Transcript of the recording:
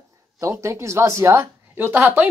Então tem que esvaziar. Eu tava tão